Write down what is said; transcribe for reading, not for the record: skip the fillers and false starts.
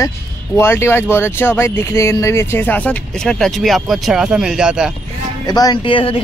Quality wise बहुत अच्छा है भाई, दिखने के अंदर भी अच्छे के साथ साथ इसका टच भी आपको अच्छा खासा मिल जाता है। एक बार इंटीरियर से।